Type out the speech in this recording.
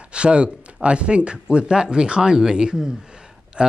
So I think with that behind me,